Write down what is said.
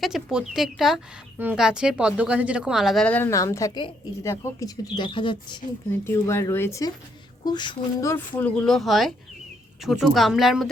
ঠিক আছে, প্রত্যেকটা গাছের পদ্ম গাছের যেরকম আলাদা আলাদা নাম থাকে। এই যে দেখো কিছু কিছু দেখা যাচ্ছে, এখানে টিউবার রয়েছে। খুব সুন্দর ফুলগুলো হয় ছোট গামলার মধ্যে।